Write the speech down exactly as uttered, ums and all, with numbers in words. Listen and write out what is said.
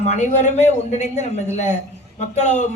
அனைவருமே ஒன்றிணைந்து நம்ம இதில் மக்களை.